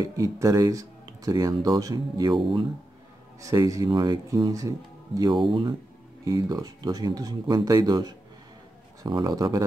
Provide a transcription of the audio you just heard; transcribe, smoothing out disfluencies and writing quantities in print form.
Y 3 serían 12, llevo 1, 6 y 9, 15, llevo 1 y 2, 252. Hacemos la otra operación.